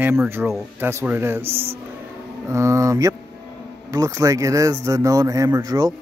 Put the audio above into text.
Hammerdrill. That's what it is. Yep. Looks like it is the known hammer drill.